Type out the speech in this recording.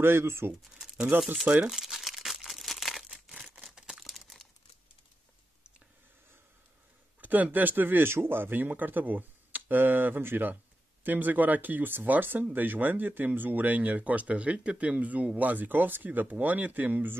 Coreia do Sul. Vamos à terceira. Portanto, desta vez, vem uma carta boa. Vamos virar. Temos agora aqui o Svarsson, da Islândia. Temos o Urenha, de Costa Rica. Temos o Blazikowski, da Polónia. Temos